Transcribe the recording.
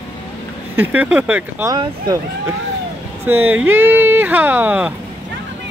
You look awesome. Say yeehaw!